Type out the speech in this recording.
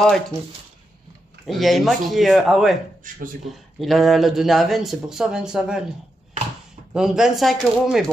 Et tout. Et il y a Emma qui... Ah ouais. Je sais pas c'est quoi. Il l'a donné à Ven, c'est pour ça 25 balles. Donc 25 euros, mais bon.